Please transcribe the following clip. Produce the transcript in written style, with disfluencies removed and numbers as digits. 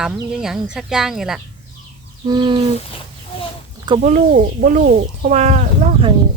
ำอยู่หยังสักอย่างนี่ล่ะ อืม ก็บ่รู้เพราะว่าเราให้